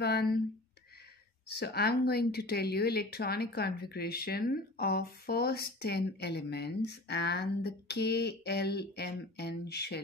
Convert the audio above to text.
Everyone. So I'm going to tell you electronic configuration of first 10 elements and the KLMN shell.